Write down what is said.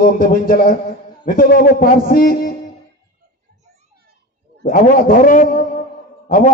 ᱚᱱᱛᱮ ᱵᱟᱹᱧ ᱪᱟᱞᱟᱜᱼᱟ᱾ ᱱᱤᱛᱚᱜ ᱫᱚ ᱟᱵᱚ ᱯᱟᱹᱨᱥᱤ, ᱟᱵᱚᱣᱟᱜ ᱫᱷᱚᱨᱚᱢ, ᱟᱵᱚᱣᱟᱜ